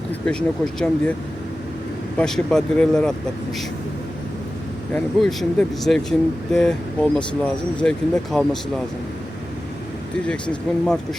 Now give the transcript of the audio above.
Kuş peşine koşacağım diye başka badireler atlatmış. Yani bu işin de bir zevkinde olması lazım, zevkinde kalması lazım. Diyeceksiniz ki bu Mart.